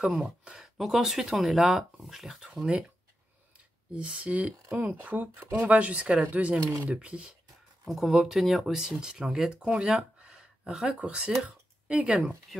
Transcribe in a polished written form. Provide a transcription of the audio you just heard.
Comme moi. Donc ensuite, on est là, donc je l'ai retourné. Ici, on coupe, on va jusqu'à la deuxième ligne de pli. Donc on va obtenir aussi une petite languette qu'on vient raccourcir également. Puis